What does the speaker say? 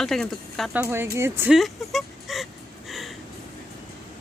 কিন্তু কাটা হয়ে গিয়েছে।